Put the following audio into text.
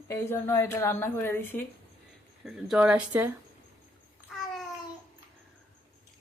এই জন্য এটা রান্না করে দিছি, জ্বর আসছে।